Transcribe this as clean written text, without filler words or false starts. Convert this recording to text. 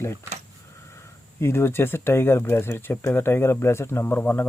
ఇది వచ్చేసి tiger bracelet చెప్పాక tiger bracelet number 1గా.